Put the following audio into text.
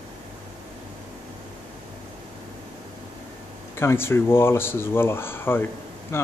Coming through wireless as well, I hope. No,